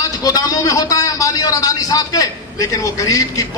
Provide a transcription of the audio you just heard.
गोदामों में होता है अंबानी और अडानी साहब के, लेकिन वो गरीब की।